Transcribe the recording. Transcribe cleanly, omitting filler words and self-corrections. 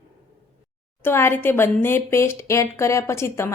તો આ રીતે બંને પેસ્ટ એડ કર્યા પછી તમારે